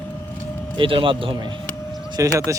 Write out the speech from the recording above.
এটার মাধ্যমে। সেই সাথে।